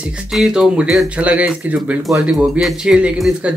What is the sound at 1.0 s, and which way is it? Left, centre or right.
Speech, right.